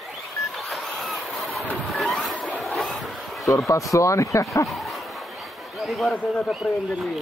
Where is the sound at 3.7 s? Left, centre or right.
Left.